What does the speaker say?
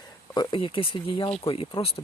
Якесь одіялко і просто.